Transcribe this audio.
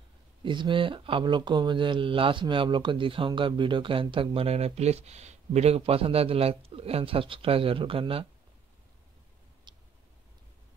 इसमें आप लोग को मुझे लास्ट में आप लोग को दिखाऊंगा, वीडियो के अंत तक बनाना प्लीज़। वीडियो को पसंद आए तो like and subscribe जरूर करना।